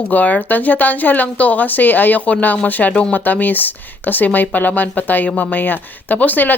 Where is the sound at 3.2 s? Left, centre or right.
Left.